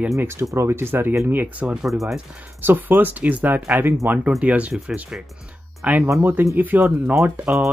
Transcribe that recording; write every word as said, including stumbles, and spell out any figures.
Realme X two Pro, which is the Realme X seven Pro device. So first is that having one twenty hertz refresh rate. And one more thing, if you are not uh,